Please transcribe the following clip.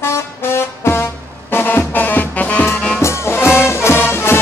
(no speech)